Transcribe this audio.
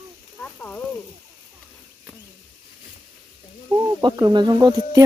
Pob kws mas zoo nkauj tiag tiag.